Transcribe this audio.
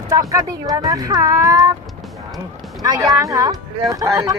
เจาะกระดิ่งแล้วนะครับ ยัง เอายังเหรอ เลี้ยวไป